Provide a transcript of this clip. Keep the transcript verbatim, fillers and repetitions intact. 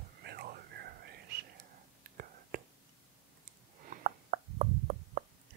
Middle of your face here. Good.